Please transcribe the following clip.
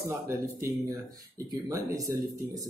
Not the lifting equipment, it's a lifting exercise.